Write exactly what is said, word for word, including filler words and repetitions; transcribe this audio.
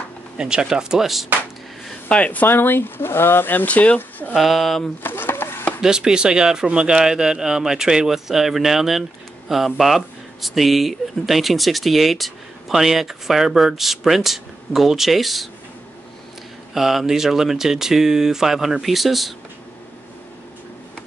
And checked off the list. All right, finally, uh, M two. Um, this piece I got from a guy that um, I trade with uh, every now and then, um, Bob. It's the nineteen sixty-eight Pontiac Firebird Sprint Gold Chase. Um, these are limited to five hundred pieces.